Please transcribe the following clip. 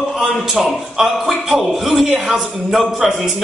I'm Tom. Quick poll, who here has no presents,